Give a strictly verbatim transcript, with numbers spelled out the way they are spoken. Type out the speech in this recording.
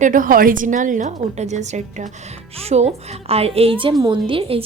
ওটা অরিজিনাল না, ওটা জাস্ট একটা শো। আর এই যে মন্দির, এই।